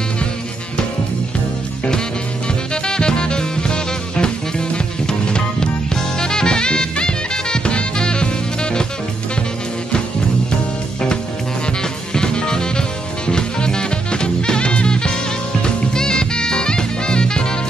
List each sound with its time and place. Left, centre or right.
2.7 s music: centre
12.2 s music: centre